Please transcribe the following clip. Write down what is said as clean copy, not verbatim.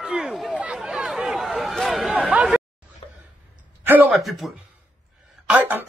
You. Hello, my people. I am